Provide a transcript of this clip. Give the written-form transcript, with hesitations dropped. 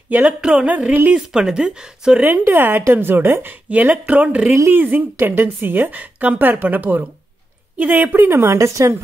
எலக்ட்ரானை ரிலீஸ் பண்ணுது. ஸோ ரெண்டு ஆட்டம்ஸோட எலக்ட்ரான் ரிலீசிங் டெண்டன்சியை கம்பேர் பண்ண போகிறோம். இதை எப்படி நம்ம அண்டர்ஸ்டாண்ட்